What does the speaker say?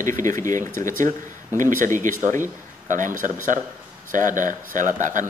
Jadi video-video yang kecil-kecil mungkin bisa di IG story, kalau yang besar-besar saya letakkan.